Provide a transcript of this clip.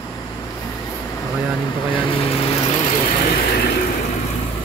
Kakayanin pa kaya ni Jopay?